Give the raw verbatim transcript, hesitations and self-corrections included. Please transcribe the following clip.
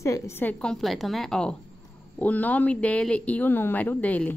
Você completa, né? Ó, o nome dele e o número dele.